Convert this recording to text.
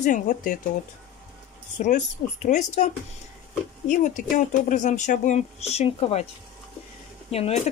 Вот это вот устройство. И вот таким вот образом сейчас будем шинковать. Не, ну это,